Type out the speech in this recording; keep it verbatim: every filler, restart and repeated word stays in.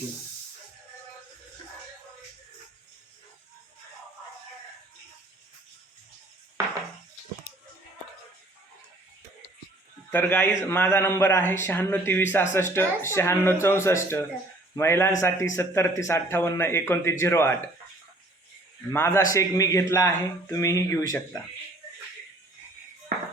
तर गाईज, माझा नंबर आहे शहाण्णव तेवीस सहासष्ट शहाण्णव चौसष्ट. महिलांसाठी सत्तर तीस अठ्ठावन्न एकोणतीस झिरो आठ. माझा शेक मी घेतला आहे, तुम्हीही घेऊ शकता.